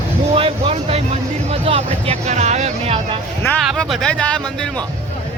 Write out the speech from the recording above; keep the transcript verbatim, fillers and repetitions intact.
હું હોય ફોન તઈ મંદિરમાં જો આપણે ચેક કરા આવે કે નહીં આવતા. ના, આપણે બધા જ આયા મંદિરમાં.